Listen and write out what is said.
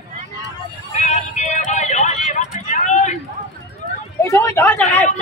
Đi xuống cái chỗ cho này.